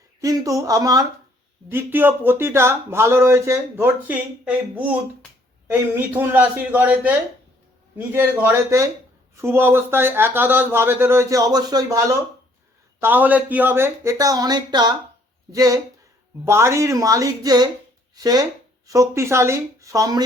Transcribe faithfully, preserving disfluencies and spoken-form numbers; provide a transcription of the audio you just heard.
কিন্তু আমার দ্বিতীয় পতিটা ভালো রয়েছে। ধরছি এই বুধ এই মিথুন রাশির ঘরেতে, নিজের ঘরেতে শুভ অবস্থায় একাদশ ভাবেতে রয়েছে, অবশ্যই ভালো। তাহলে কি হবে? এটা অনেকটা যে বাড়ির মালিক যে সে শক্তিশালী, সমৃদ্ধ।